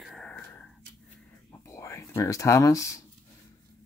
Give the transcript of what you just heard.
My boy. Demaryius Thomas.